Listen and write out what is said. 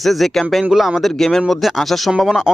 যে ক্যাম্পেইনগুলো আমাদের গেমের মধ্যে আসার সম্ভাবনা।